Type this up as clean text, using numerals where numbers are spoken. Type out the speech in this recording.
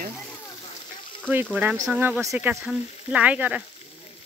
कोही घोडासँग बसेका छन्। ल हाई गर।